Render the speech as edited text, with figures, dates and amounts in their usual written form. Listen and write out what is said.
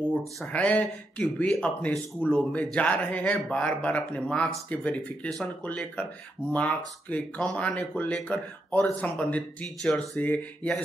Reports हैं कि वे अपने स्कूलों में जा रहे हैं बार बार अपने मार्क्स के वेरिफिकेशन को लेकर, मार्क्स के कम आने को लेकर और संबंधित टीचर से या।